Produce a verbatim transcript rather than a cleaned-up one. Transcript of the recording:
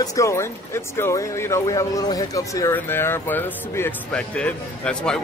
It's going, it's going. You know, we have a little hiccups here and there, but it's to be expected. That's why.